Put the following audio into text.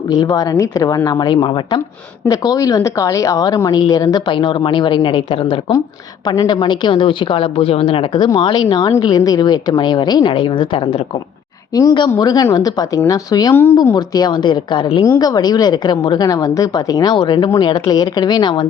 வில்வாரணி, திருவண்ணாமலை மாவட்டம். இந்த கோவில் வந்து காலை 6 மணியிலிருந்து 11 மணி வரை நடை திறந்திருக்கும். 12 மணிக்கு வந்து உச்சிக்கால பூஜை வந்து நடக்குது. மாலை 4லிருந்து இரவு 8 மணி வரை நடை வந்து திறந்திருக்கும். இங்கே முருகன் வந்து பார்த்திங்கன்னா சுயம்பு மூர்த்தியாக வந்து இருக்கார். லிங்க வடிவில் இருக்கிற முருகனை வந்து பார்த்திங்கன்னா ஒரு 2-3 இடத்துல ஏற்கனவே நான் வந்து